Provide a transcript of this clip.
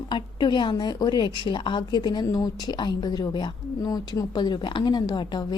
അടിപൊളിയാണ്, ഒരു രക്ഷയില്ല. ആകെ ഇതിന് 150 രൂപയാണ്, 130 രൂപ അങ്ങനെ എന്തോ കേട്ടോ.